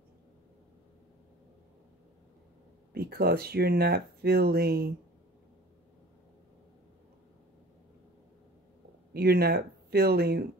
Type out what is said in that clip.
Because you're not feeling